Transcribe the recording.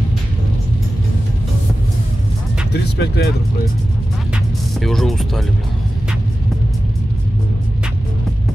35 километров проехал. И уже устали, блин.